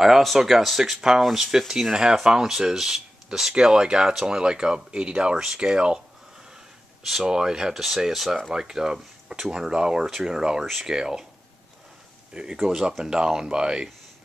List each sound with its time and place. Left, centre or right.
0.0 s speech: centre
7.2 s speech: centre
12.3 s speech: centre